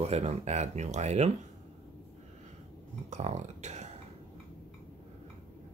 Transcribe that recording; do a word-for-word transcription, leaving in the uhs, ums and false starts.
Go ahead and add new item. We'll call it.